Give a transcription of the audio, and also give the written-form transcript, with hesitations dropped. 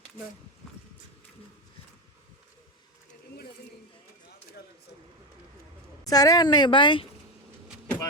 సరే అన్నయ్య, బాయ్.